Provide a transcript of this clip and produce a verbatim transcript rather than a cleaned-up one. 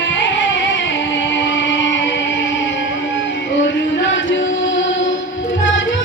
Arun.